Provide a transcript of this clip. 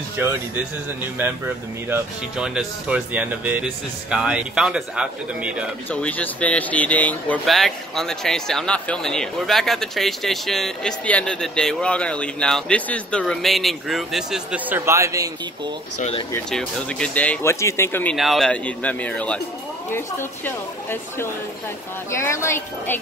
Jody. This is a new member of the meetup. She joined us towards the end of it. This is Sky. He found us after the meetup. So we just finished eating. We're back on the train station. I'm not filming you. We're back at the train station. It's the end of the day. We're all gonna leave now. This is the remaining group. This is the surviving people. So they're here too. It was a good day. What do you think of me now that you met me in real life? You're still chill. As chill as I thought. You're like